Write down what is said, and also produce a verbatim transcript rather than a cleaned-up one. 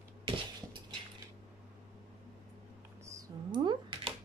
So.